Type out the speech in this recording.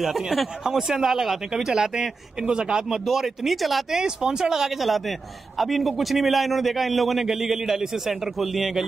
जाती हैं। हम उससे अंदाजा लगाते हैं, कभी चलाते हैं इनको ज़कात मत दो, और इतनी चलाते हैं, स्पॉन्सर लगा के चलाते हैं। अभी इनको कुछ नहीं मिला, इन्होंने देखा इन लोगों ने गली गली डायलिसिस सेंटर खोल दिए हैं, गली।